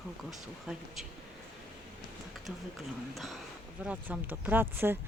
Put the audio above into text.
Kogo, słuchajcie. Tak to wygląda. Wracam do pracy.